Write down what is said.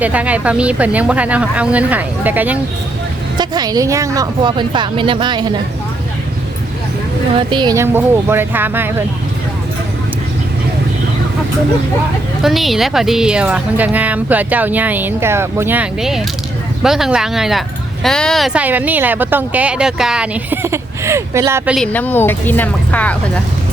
แต่ทางไอ้พามีเพิ่นยังบ่ทันเอาเงินให้แต่ก็ยัง จักให้หรือยังเนาะเพราะว่าเพิ่นฝากแม่น้ำอ้ายหั้นน่ะ น้องตี้ก็ยังบ่ฮู้บ่ได้ถามอ้ายเพิ่น เอาตัวนี้แหละ ตัวนี้แหละพอดีอะว่ะมันก็งามเผื่อเจ้าใหญ่มันก็บ่ยากเด้ เบิ่งทางหลังไงล่ะเออใส่แบบนี้แหละบ่ต้องแกะเด้อกานี่ เวลาไปหลินน้ำหมูก็กินน้ำมะพร้าวเพิ่นล่ะ